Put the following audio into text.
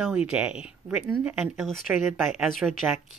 Snowy Day, written and illustrated by Ezra Jack.